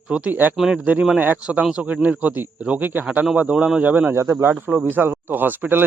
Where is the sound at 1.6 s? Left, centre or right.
Centre.